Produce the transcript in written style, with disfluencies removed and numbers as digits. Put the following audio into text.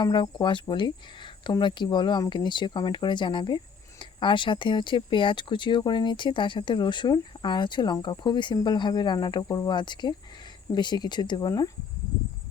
আমরা কোয়াশ বলি, তোমরা কি বলো আমাকে নিশ্চয়ই কমেন্ট করে জানাবে। আর সাথে হচ্ছে পেঁয়াজ কুচিও করে নিচ্ছি, তার সাথে রসুন আর হচ্ছে লঙ্কা। খুবই সিম্পলভাবে রান্নাটা করব আজকে, বেশি কিছু দেব না।